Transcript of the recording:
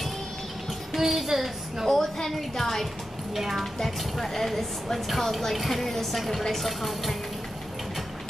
Who is this? No. Old Henry died. Yeah. That's what's called like Henry II, but I still call him Henry.